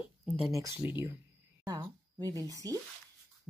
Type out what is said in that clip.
In the next video. Now we will see.